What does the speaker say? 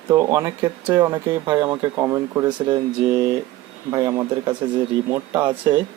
তো অনেক ক্ষেত্রে অনেকেই ভাই আমাকে কমেন্ট করেছিলেন যে ভাই আমাদের কাছে যে রিমোটটা আছে।